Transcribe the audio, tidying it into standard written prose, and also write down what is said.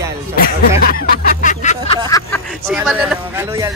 Si Malolo. Mga loyal.